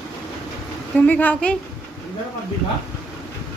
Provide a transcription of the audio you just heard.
तुम भी खाओ की? इधर मत दिखा।